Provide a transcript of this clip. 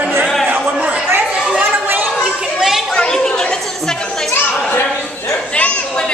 We got one more. Chris, if you want to win, you can win, or you can give it to the second place.